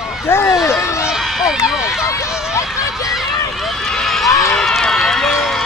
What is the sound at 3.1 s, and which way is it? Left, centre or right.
Run, centre.